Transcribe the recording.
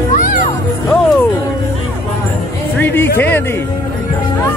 Oh! 3D candy!